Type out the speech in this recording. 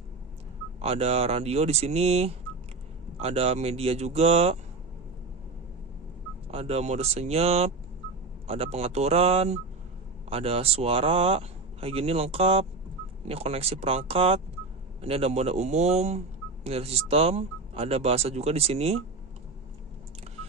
Ada radio di sini, ada media juga, ada mode senyap, ada pengaturan, ada suara, kayak gini lengkap. Ini koneksi perangkat, ini ada mode umum, ini ada sistem, ada bahasa juga di sini.